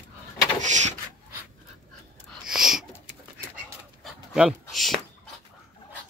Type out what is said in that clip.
يلا.